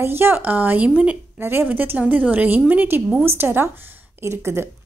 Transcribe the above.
நிறைய விதத்தில் வந்து இது ஒரு இம்யூனிட்டி பூஸ்டராக இருக்குது.